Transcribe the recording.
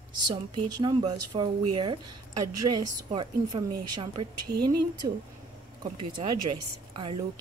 Some page numbers for where address or information pertaining to computer address are located.